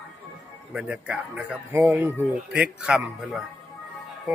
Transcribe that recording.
บรรยากาศนะครับโฮงหูเพกคำเพิ่นว่า